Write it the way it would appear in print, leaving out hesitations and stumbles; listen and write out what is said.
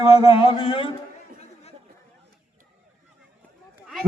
Aviyur.